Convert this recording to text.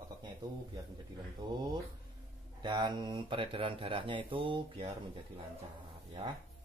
Ototnya itu biar menjadi lentur dan peredaran darahnya itu biar menjadi lancar ya.